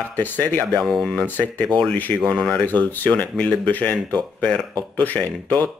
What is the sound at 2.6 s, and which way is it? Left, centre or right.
A man's voice, left.